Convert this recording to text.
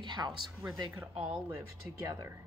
House where they could all live together.